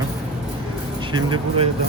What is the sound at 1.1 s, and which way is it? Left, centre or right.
Speech, centre.